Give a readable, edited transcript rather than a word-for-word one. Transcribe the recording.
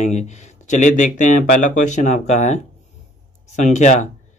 तो चलिए देखते हैं। पहला क्वेश्चन आपका है संख्या।